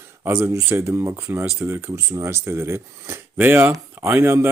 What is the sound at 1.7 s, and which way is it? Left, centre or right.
Speech, right.